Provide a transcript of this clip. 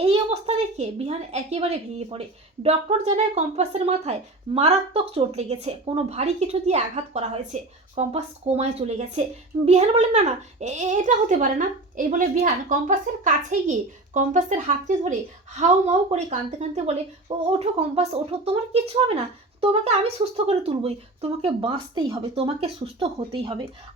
এই অবস্থা দেখে বিহান একেবারে ভেঙে পড়ে। ডক্টর জানায় কম্পাসের মাথায় মারাত্মক চোট লেগেছে, কোনো ভারী কিছু দিয়ে আঘাত করা হয়েছে, কম্পাস কোমায় চলে গেছে। বিহান বলে, না না, এটা হতে পারে না। এই বলে বিহান কম্পাসের কাছে গিয়ে কম্পাসের হাতটি ধরে হাউ মাউ করে কাঁদতে কাঁদতে বলে, ওঠো কম্পাস, ওঠো, তোমার কিচ্ছু হবে না, তোমাকে আমি সুস্থ করে তুলবই, তোমাকে বাঁচতেই হবে, তোমাকে সুস্থ হতেই হবে।